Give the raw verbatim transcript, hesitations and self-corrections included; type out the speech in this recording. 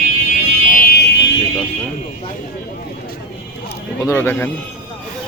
আচ্ছা, ঠিক আছে। তো বন্ধুরা দেখেন।